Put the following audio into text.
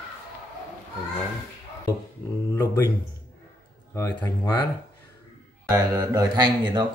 Lục Bình rồi Thành Hóa này. Đời Thanh thì nó.